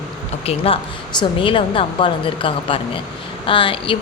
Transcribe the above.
ஓகேங்களா? ஸோ மேலே வந்து அம்பாள் வந்து இருக்காங்க பாருங்கள்.